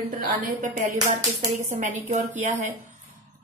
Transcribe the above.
Winter आने पे पहली बार किस तरीके से मैनिक्योर किया है।